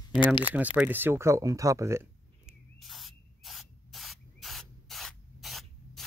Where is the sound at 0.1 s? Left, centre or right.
Centre.